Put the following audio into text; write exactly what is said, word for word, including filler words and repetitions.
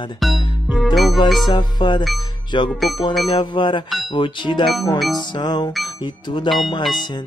Então vai, safada, joga o popô na minha vara, vou te dar condição e tu dá uma sentada.